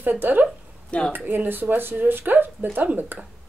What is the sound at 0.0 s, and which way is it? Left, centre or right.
A woman's voice, right.